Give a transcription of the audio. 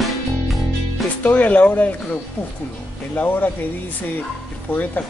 Estoy a la hora del crepúsculo, en la hora que dice el poeta.